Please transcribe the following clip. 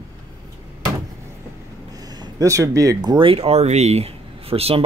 This would be a great RV for somebody.